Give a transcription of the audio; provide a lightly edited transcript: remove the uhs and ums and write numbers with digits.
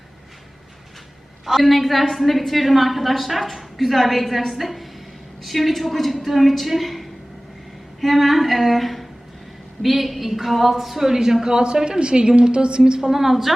Bugün egzersizini de bitirdim arkadaşlar. Çok güzel bir egzersizdi. Şimdi çok acıktığım için hemen bir kahvaltı söyleyeceğim. Kahvaltı söyleyeceğim. Yumurta, simit falan alacağım.